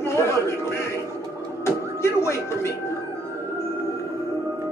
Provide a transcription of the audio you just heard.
Smaller than me. Get away from me!